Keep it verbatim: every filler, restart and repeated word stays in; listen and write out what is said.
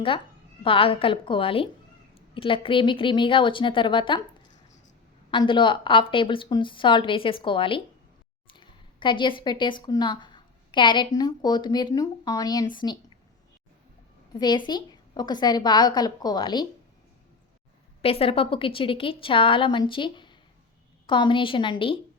బాగా కలుపుకోవాలి. ఇట్లా క్రీమీ క్రీమీగా వచ్చిన తర్వాత అందులో half table spoon salt వేసేసుకోవాలి. కట్ చేసి పెట్టేసుకున్న క్యారెట్ను, కొత్తిమీరను, ఆనియన్స్ని వేసి ఒకసారి బాగా కలుపుకోవాలి. పెసరపప్పు కిచిడికి చాలా మంచి కాంబినేషన్ అండి.